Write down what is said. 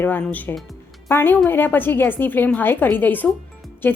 ઉમેરવાનું છે. પાણી ઉમેર્યા પછી ગેસની ફ્લેમ હાઈ કરી દઈશું.